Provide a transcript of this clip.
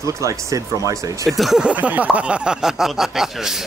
It looks like Sid from Ice Age. Put the picture in there.